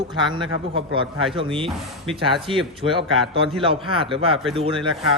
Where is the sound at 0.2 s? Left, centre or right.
Centre.